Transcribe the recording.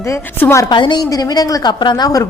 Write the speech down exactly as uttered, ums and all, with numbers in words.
சுமார் பதினைந்து நிமிடங்களுக்கு அப்புறம் தான் ஒரு.